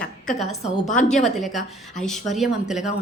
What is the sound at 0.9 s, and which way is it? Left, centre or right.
Speech, left.